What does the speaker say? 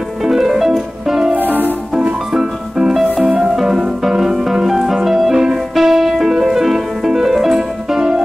(no speech)